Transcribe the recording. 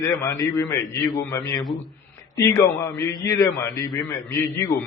ထဲမှာနေပေမဲ့ရေကိုမမြင်ဘူး။တီကောင်ဟာမြေကြီးထဲမှာနေပေမဲ့မြေကြီးကို